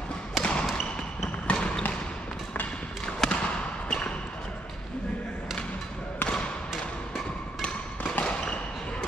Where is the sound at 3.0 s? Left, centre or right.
Centre.